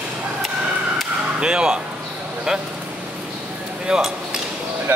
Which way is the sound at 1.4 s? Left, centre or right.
Centre.